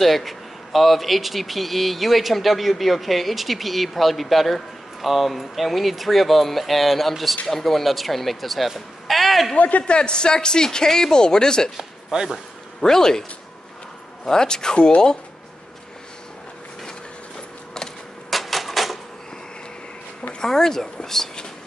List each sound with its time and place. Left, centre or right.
0.0 s speech: centre
9.6 s a man's voice: left
9.9 s speech: left
11.7 s speech: centre
12.8 s speech: centre
14.2 s speech: centre
18.3 s typewriter: centre
20.3 s speech: centre